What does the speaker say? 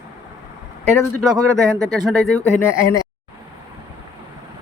এটা যদি লক্ষ্য করে দেখেন, টেনশনটা এই যে এখানে এখানে।